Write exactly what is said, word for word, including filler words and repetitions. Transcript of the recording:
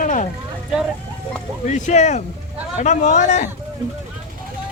വിഷയം എടാ മോനെ.